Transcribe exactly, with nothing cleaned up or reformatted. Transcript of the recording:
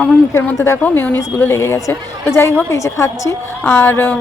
আমার মুখের মধ্যে দেখো মেয়োনিজগুলো লেগে গেছে। তো যাই হোক, এই যে খাচ্ছি। আর।